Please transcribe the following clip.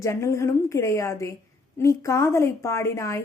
ஜன்னல்களும் கிடையாதே. நீ காதலை பாடினாய்.